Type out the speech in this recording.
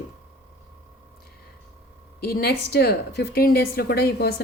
ఈ నెక్స్ట్ 15 డేస్లో కూడా ఈ పర్సన్.